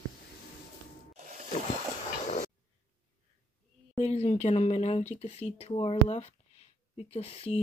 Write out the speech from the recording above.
Ladies and gentlemen, as you can see to our left, we can see